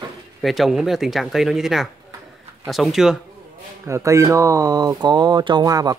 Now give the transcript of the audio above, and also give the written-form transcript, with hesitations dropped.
Về trồng không biết là tình trạng cây nó như thế nào, đã sống chưa, cây nó có cho hoa và.